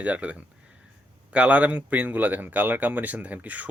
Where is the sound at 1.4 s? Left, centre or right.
Right.